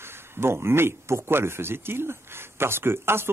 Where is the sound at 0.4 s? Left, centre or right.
Right.